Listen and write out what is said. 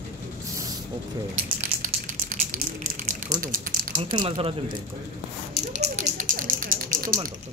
오케이. 그런 정도. 광택만 사라지면 되니까. 이 정도면 괜찮지 않을까요? 좀만 더, 좀.